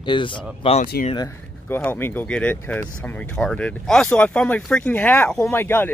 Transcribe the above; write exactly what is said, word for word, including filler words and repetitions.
Is volunteering to go help me go get it because I'm retarded. Also, I found my freaking hat. Oh my god.